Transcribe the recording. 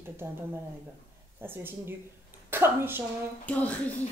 T'as un peu mal à la gorge. Ça, c'est le signe du cornichon.